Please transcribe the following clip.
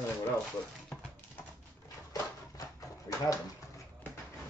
What else, but we had them.